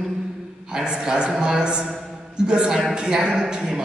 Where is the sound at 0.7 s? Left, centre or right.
Centre.